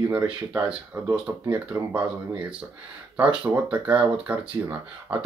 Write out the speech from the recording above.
Рассчитать, доступ к некоторым базам имеется. Так что вот такая вот картина. А